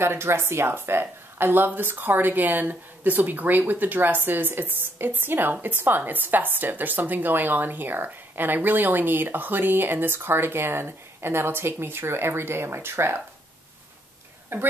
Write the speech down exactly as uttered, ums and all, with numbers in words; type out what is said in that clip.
Got a dressy outfit. I love this cardigan. This will be great with the dresses. It's, it's, you know, it's fun. It's festive. There's something going on here. And I really only need a hoodie and this cardigan, and that'll take me through every day of my trip. I'm